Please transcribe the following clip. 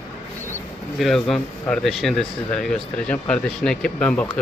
Birazdan kardeşini de sizlere göstereceğim. Kardeşine ben bakıyorum.